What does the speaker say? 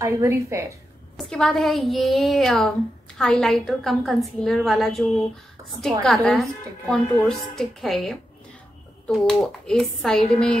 Ivory fair. उसके बाद है ये हाइलाइटर कम कंसीलर वाला जो स्टिक आता है, कॉन्टूर स्टिक है ये। तो इस साइड में।